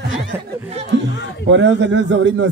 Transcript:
Por eso salió el sobrino.